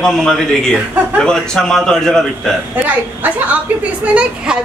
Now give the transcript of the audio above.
मंगा के देखिए, देखो अच्छा माल तो हर जगह बिकता है। राइट। अच्छा, आपके पीस में ना एक।